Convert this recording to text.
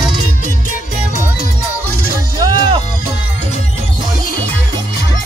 दीदी के देवर।